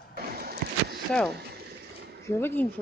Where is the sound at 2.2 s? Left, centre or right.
Centre.